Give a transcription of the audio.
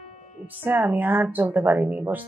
উঠছে, আমি আর চলতে পারিনি, বসতে।